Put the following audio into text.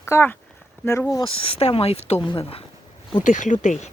Така нервова система і втомлена у тих людей.